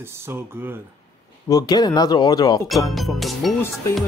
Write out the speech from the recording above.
It's so good. We'll get another order of from the most famous.